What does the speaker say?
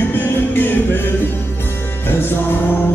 You've been given as all.